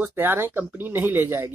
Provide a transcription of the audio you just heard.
तैयार हैं, कंपनी नहीं ले जाएगी।